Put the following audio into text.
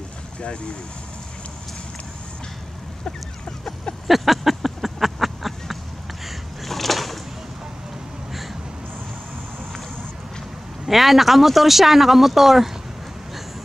Ayan, nakamotor siya, nakamotor.